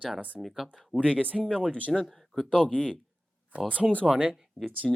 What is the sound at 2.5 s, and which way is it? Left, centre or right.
Speech, left.